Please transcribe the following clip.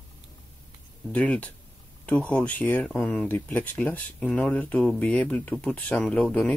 Drilled two holes here on the plexiglass in order to be able to put some load on it.